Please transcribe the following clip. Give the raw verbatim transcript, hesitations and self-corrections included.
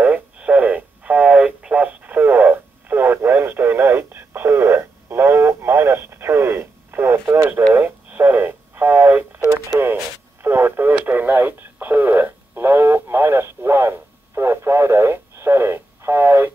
Sunny, high plus four. For Wednesday night, clear, low minus three. For Thursday, sunny, high thirteen. For Thursday night, clear, low minus one. For Friday, sunny, high.